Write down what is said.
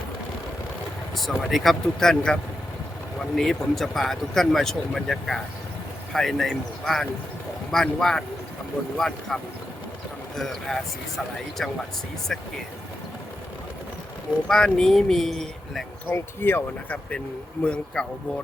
สวัสดีครับทุกท่านครับ วันนี้ผมจะพาทุกท่านมาชมบรรยากาศ ภายในหมู่บ้านของบ้านว่านตำบลว่านคำ อำเภอราศีสไลยจังหวัดศรีสะเกษ หมู่บ้านนี้มีแหล่งท่องเที่ยวนะครับ เป็นเมืองเก่าโบ